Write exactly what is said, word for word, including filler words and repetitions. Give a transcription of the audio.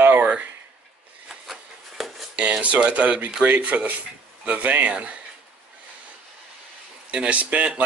Hour, and so I thought it'd be great for the the van. And I spent